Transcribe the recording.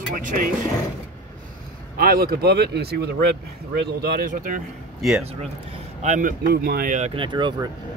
Like change. I look above it and see where the red little dot is right there. Yeah. I move my connector over it.